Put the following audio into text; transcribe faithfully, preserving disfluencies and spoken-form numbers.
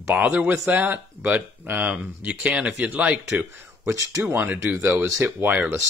Bother with that, but um, you can if you'd like to. What you do want to do, though, is hit wireless.